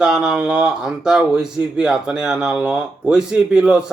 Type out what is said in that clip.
అనాలనో, అంతా వైసీపీ అతనే అనాలనో, వైసీపీలో.